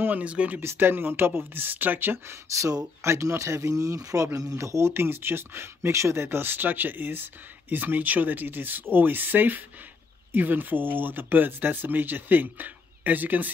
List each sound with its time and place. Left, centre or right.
0.0 s speech: right
0.6 s speech: right
2.5 s speech: right
6.2 s speech: right